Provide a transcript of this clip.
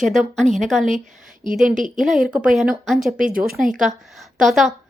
చేద్దాం అని వెనకాలనే ఇదేంటి ఇలా ఇరుక్కుపోయాను అని చెప్పి జ్యోత్స్న ఇక తాత.